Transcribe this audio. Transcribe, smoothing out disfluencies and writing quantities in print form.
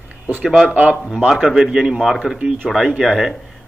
उसके बाद आप मार्कर विड्थ यानी मार्कर की चौड़ाई क्या है।